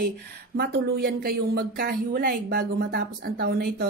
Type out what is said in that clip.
Matuluyan kayong magkahiwalay bago matapos ang taon na ito.